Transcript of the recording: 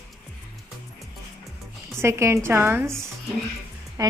Second chance. And.